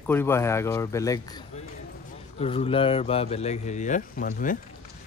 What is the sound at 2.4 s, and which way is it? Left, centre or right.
Speech, centre.